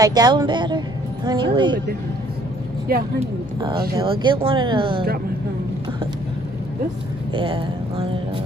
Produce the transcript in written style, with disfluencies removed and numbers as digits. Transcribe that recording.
Like that one better? Honey wheat? Yeah, honey wheat. Oh, okay, well, get one of those. Drop my phone. This? Yeah, one of those.